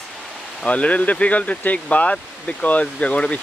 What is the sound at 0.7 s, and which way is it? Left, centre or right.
Speech, left.